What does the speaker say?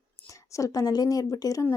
ಸ್ವಲ್ಪ ನಲ್ಲಿ ನೀರು ಬಿಟ್ಟಿದ್ರು.